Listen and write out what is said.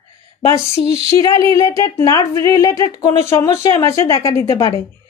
বা শিরা related, nerve related কোনো সমস্যা এ মাসে দেখা দিতে পারে।